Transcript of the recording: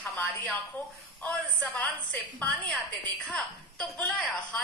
हमारी आंखों और जबान से पानी आते देखा तो बुलाया।